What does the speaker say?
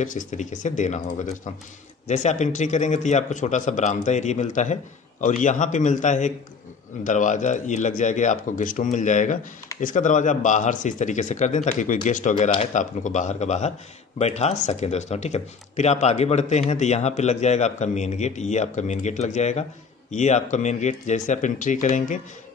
इस तरीके से देना होगा दोस्तों। जैसे आप एंट्री करेंगे तो ये आपको छोटा सा बरामदा एरिया मिलता है और यहाँ पे मिलता है एक दरवाज़ा, ये लग जाएगा आपको गेस्ट रूम मिल जाएगा। इसका दरवाज़ा आप बाहर से इस तरीके से कर दें ताकि कोई गेस्ट वगैरह आए तो आप उनको बाहर का बाहर बैठा सकें दोस्तों, ठीक है। फिर आप आगे बढ़ते हैं तो यहाँ पे लग जाएगा आपका मेन गेट, ये आपका मेन गेट लग जाएगा। ये आपका मेन गेट, जैसे आप एंट्री करेंगे।